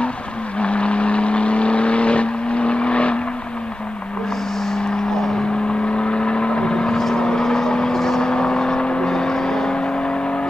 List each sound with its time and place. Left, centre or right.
0.6 s vehicle: left
5.9 s vehicle: left